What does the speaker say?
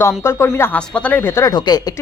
দমকল কর্মীরা হাসপাতালের ভেতরে ঢোকে। একটি